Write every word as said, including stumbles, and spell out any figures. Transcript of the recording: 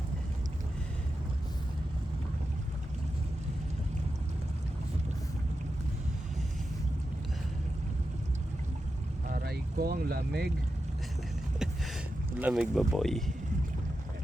Aray ko, ang lamig. Lamig ba, boy?